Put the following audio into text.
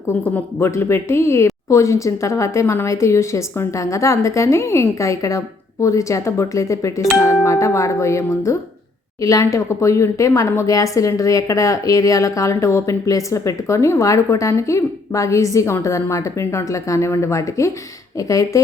కుంకుమ బొట్లు పెట్టి పూజించిన తర్వాతే మనమైతే యూజ్ చేసుకుంటాం కదా. అందుకని ఇంకా ఇక్కడ పూరి చేత బొట్లు అయితే పెట్టిస్తున్నాను అనమాట వాడబోయే ముందు. ఇలాంటి ఒక పొయ్యి ఉంటే మనము గ్యాస్ సిలిండర్ ఎక్కడ ఏరియాలో కావాలంటే ఓపెన్ ప్లేస్లో పెట్టుకొని వాడుకోవడానికి బాగా ఈజీగా ఉంటుంది అనమాట, పిండి వంటలకు కానివ్వండి వాటికి. ఇకైతే.